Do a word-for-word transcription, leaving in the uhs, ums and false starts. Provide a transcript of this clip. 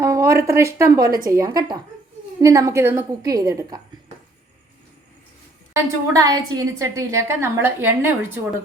ഓരോരുത്തരുടെ ഇഷ്ടം പോലെ ചെയ്യാം കേട്ടോ. ഇനി നമുക്കിതൊന്ന് കുക്ക് ചെയ്തെടുക്കാം. ചൂടായ ചീനിച്ചട്ടിയിലേക്ക് നമ്മൾ എണ്ണ ഒഴിച്ചു കൊടുക്കും.